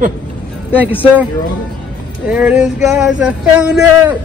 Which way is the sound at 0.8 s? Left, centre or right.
Centre.